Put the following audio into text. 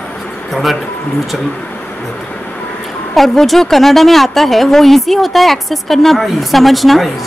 Kannada news channel देते हैं। और वो जो कन्नड़ा में आता है वो इजी होता है एक्सेस करना, समझना? हाँ,